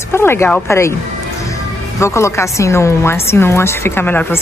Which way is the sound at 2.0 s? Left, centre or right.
Centre.